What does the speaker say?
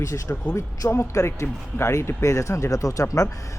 বিশিষ্ট খুবই চমৎকার একটি গাড়ি এটি পেয়ে যাচ্ছেন, যেটাতে হচ্ছে আপনার।